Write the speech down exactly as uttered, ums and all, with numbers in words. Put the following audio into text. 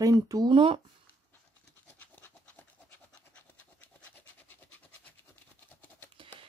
Trentuno.